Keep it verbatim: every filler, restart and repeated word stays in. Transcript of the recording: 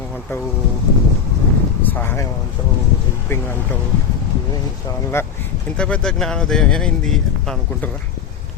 అంటావు, సహాయం అంటావు, హెల్పింగ్ అంటావు, ఏమైంది సడన్గా ఇంత పెద్ద జ్ఞానోదయం ఏమైంది అని అనుకుంటారా?